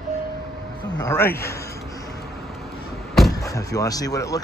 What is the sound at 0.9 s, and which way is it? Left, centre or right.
Speech, centre.